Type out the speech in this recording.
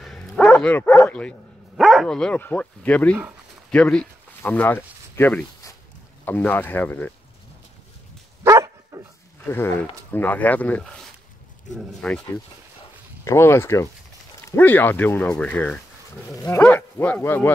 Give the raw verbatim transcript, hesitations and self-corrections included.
You're a little portly. You're a little port. Gibbity, gibbity. I'm not, gibbity. I'm not having it. I'm not having it. Thank you. Come on, let's go. What are y'all doing over here? What, what, what, what?